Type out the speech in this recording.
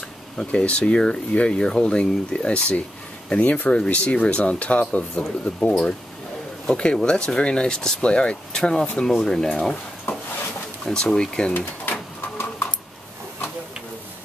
Okay, so you're holding the, I see. And the infrared receiver is on top of the board. Okay, well that's a very nice display. All right, turn off the motor now. And so we can.